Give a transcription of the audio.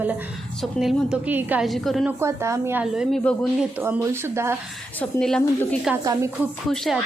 मला स्वप्नील म्हणतो की काळजी करू नको, आता मी आलो आहे, मी बघून घेतो. अमोलसुद्धा स्वप्नीलला म्हणतो की काका, मी खूप खुश आहे.